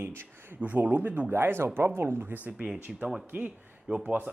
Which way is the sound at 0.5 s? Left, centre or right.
Right.